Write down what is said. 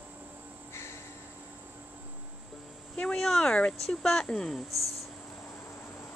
Here we are at Two Buttons.